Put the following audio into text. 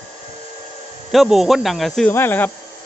เทอร์โบคนดังก็ซื้อมาแล้วครับ